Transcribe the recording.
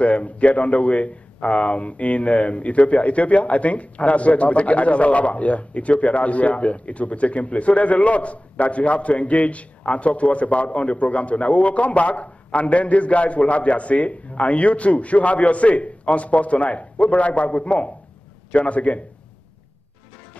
Get underway in Ethiopia. Ethiopia, I think. That's where it will be taking Addis Ababa. Yeah. Ethiopia, that's where it will be taking place. So there's a lot that you have to engage and talk to us about on the program tonight. We will come back, and then these guys will have their say, and you too should have your say on Sports Tonight. We'll be right back with more. Join us again.